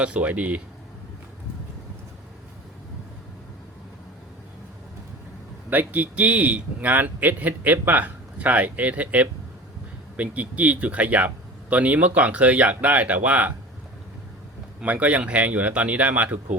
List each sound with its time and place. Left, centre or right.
0.0 s speech: centre
5.7 s a man's voice: right
14.8 s speech: centre